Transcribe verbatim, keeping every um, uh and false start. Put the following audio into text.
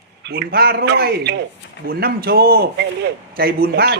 บุญผ้ารวย บุญน้ำโชค แค่เรื่อง ใจบุญผ้า